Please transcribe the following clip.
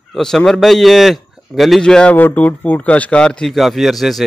तो समर भाई, ये गली जो है वो टूट फूट का शिकार थी काफ़ी अरसे से।